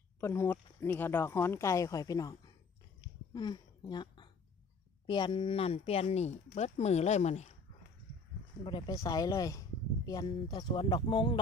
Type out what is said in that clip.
เพิ่นหดนี่ค่ะ ดอกหอนไก่ข่อยพี่น้อง เนี่ย เปลี่ยนนั่นเปลี่ยนนี่ เบิดมื้อเลยมื้อนี้ บ่ได้ไปไสเลย เปลี่ยนแต่สวนดอกมง